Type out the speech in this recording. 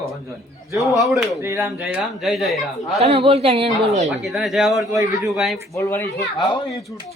વાંધો નહીં. જેવું આવડે એવું. શ્રી રામ જય રામ જય જય રામ. તમે બોલતા નહીં, એને બોલવા. બાકી તને જે આવડતું હોય બીજું કાંઈ બોલવાની છૂટ. હા, એ છૂટ.